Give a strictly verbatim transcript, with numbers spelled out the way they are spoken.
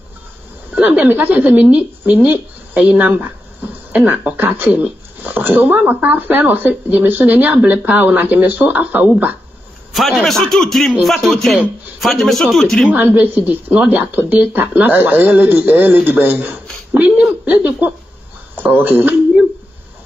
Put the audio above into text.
Ɛna deɛ meka kyerɛ sɛ menni menni ɛyi number, ɛna ɔka tee me. Okay. So ɔmo ama ɔsan frɛ no, ɔsɛ gyeme so n'ani abere paa o, na gyeme so afa Uber. Fa gyeme so to tirim, fa to tirim, fa gyeme so to tirim. Two hundred cedis na ɔde atɔ data na so. Ɛyɛ lady, ɛyɛ lady bɛn? Menim lady ko. Oh, okay. Menim.